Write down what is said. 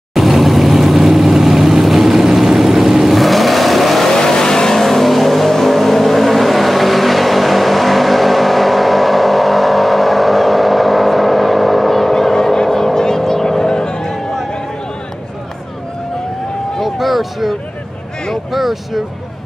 No parachute. No parachute.